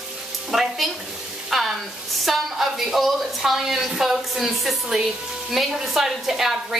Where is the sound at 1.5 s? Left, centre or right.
Centre.